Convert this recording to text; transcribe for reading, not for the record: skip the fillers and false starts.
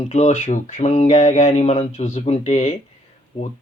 ఇంట్లో సూక్ష్మంగా కానీ మనం చూసుకుంటే.